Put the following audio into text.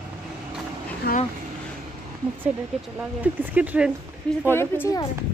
हाँ, मुझसे डर के चला गया। तो किसकी ट्रेन पीछे जा रहा है?